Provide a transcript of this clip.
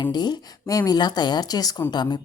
అండి. మేము ఇలా తయారు చేసుకుంటాము.